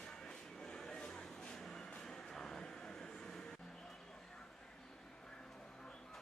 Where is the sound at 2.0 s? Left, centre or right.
Centre.